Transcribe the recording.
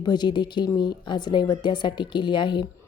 भजी देखील मी आज नैवेद्यासाठी केली आहे.